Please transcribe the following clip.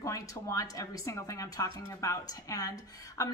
Going to want every single thing I'm talking about, and I'm